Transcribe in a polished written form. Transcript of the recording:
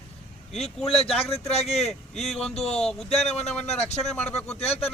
ಈ ಕೂಡಲೇ ಜಾಗೃತರಾಗಿ ಈ ಒಂದು ಉದ್ಯಾನವನವನ್ನ ರಕ್ಷಣೆ ಮಾಡಬೇಕು ಅಂತ ಹೇಳ್ತಾ.